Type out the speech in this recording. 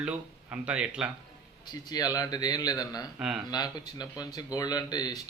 అంతా ఎట్లా? చిచి, అలాంటిది ఏం లేదన్న. నాకు చిన్నప్పటి నుంచి గోల్డ్ అంటే ఇష్టం.